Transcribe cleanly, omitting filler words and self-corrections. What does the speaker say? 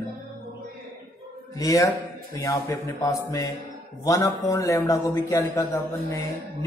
Clear? तो यहाँ पे अपने पास में 1 अपॉन लैम्डा को भी क्या लिखा था अपन ने?